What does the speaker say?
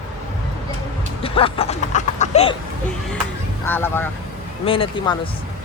आला बघा मेहनती माणूस.